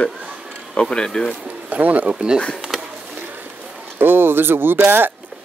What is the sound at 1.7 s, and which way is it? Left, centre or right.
Speech, right.